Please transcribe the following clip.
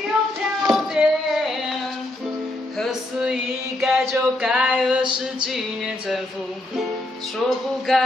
有条件，何时一改就改20几年政府说不改。